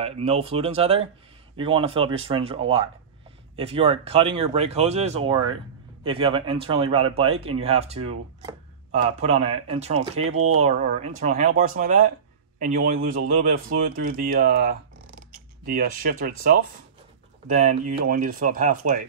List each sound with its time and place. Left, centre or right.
0.0 s speech: centre
10.3 s speech: right
10.6 s speech: right